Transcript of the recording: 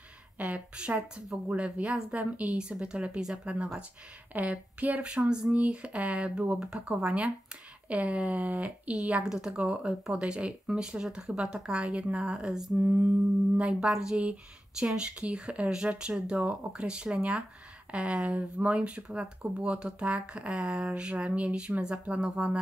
przed w ogóle wyjazdem i sobie to lepiej zaplanować. Pierwszą z nich byłoby pakowanie i jak do tego podejść. Myślę, że to chyba taka jedna z najbardziej ciężkich rzeczy do określenia. W moim przypadku było to tak, że mieliśmy zaplanowane